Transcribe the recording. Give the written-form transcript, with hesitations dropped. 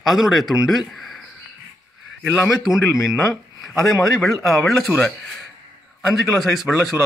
அதனுடைய துண்டு. எல்லாமே தூண்டில் மீன் தான். அதே மாதிரி வெள்ளைச்சூரை 5 கிலோ சைஸ் வெள்ளைச்சூரை.